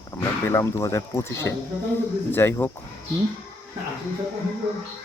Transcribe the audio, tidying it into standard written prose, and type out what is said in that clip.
আমরা পেলাম 2025-এ। যাই হোক।